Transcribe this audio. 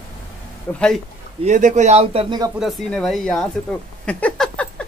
तो भाई ये देखो यहाँ उतरने का पूरा सीन है भाई, यहाँ से तो।